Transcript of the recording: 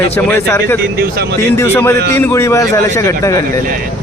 याच्यामुळे सारखं 3 दिवसामध्ये 3 दिवसामध्ये 3 गोळीबार झाल्याच्या घटना घडलेल्या आहेत.